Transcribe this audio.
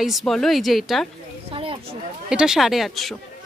Price বলো। এই যে এটা, এটা 850।